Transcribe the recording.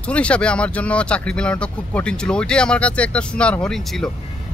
নতুন হিসাবে আমার জন্য চাকরি মেলানোটা খুব কঠিন ছিল। ওইটাই আমার কাছে একটা সোনার হরিণ ছিল।